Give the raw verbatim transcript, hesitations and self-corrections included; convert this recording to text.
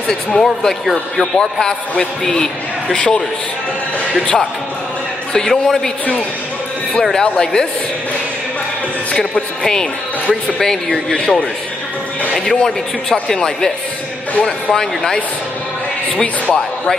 It's more of like your, your bar pass with the your shoulders, your tuck. So you don't wanna be too flared out like this. It's gonna put some pain, bring some pain to your, your shoulders. And you don't wanna be too tucked in like this. You wanna find your nice sweet spot right